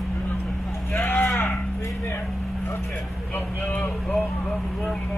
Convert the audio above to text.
Yeah. Okay.